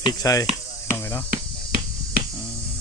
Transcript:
พริกใส่น้องเอ้ยเนาะ